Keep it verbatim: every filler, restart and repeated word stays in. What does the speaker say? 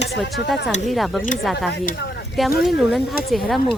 स्वच्छता चांगली राबवली जात आहे. त्यामुळे लोणंद हा चेहरा.